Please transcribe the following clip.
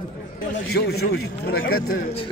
شوف شوف بركات.